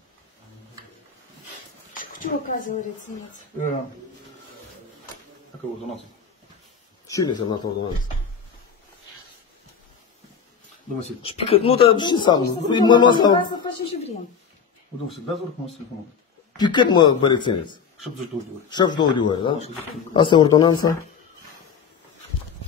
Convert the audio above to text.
Și cu ce ocazie îl rețineți? Dacă ordonanță. Cine a semnat ordonanța? Domnul Vasile. Și pe cât? Nu, dar ce înseamnă? Păi mă luați la... Să facem ce vrem. Domnul Vasile, dați vă rog frumos telefonul. Pe cât mă rețineți? 72 de ore. 72 de ore, da? Asta e ordonanța.